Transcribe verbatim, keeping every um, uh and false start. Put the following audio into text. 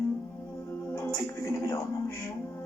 Tek bir günü bile olmamış.